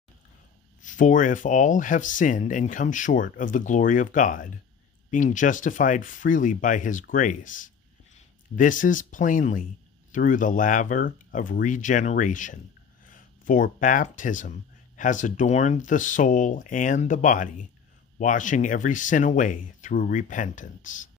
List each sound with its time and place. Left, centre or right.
0.8 s speech: left